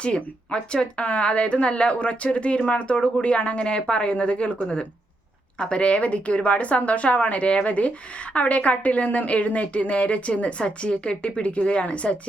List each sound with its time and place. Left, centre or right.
0.0 s a woman's voice: centre